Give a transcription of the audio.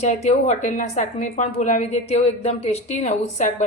જાય તેવું, હોટેલના શાકને પણ ભૂલાવી દે તેવું એકદમ ટેસ્ટી નવું જ શાક.